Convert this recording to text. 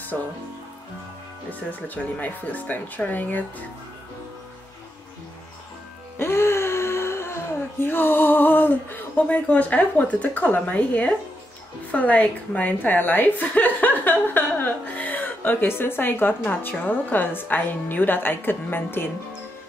So this is literally my first time trying it. Y'all, oh my gosh, I've wanted to color my hair for like my entire life. Okay, since I got natural, because I knew that I couldn't maintain.